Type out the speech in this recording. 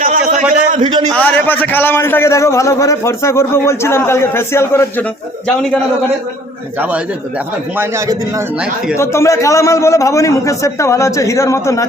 আর এপাশে কালামালটাকে দেখো ভালো করে ফর্সা করবো বলছিলাম কালকে ফেসিয়াল করার জন্য, যাওনি কেন দোকানে? যাবো, এই যে এখন ঘুমাইনি আগের দিন নাইট থেকে। তো তোমরা কালামাল বলে ভাবনি, মুখের শেপটা ভালো আছে, হিরোর মতো না।